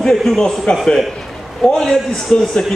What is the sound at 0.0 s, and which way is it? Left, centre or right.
Speech, centre.